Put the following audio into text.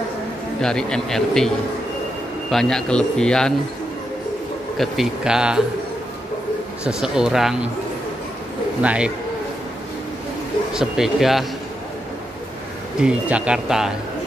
dari MRT. Banyak kelebihan ketika seseorang naik sepeda di Jakarta.